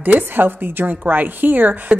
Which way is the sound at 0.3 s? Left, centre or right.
Right.